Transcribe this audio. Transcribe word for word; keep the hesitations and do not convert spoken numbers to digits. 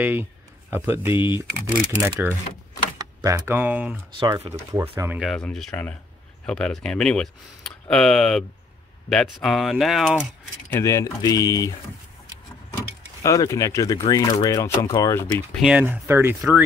I put the blue connector back on. Sorry for the poor filming, guys. I'm just trying to help out as I can. But anyways, uh, that's on now. And then the other connector, the green or red on some cars, will be pin thirty-three.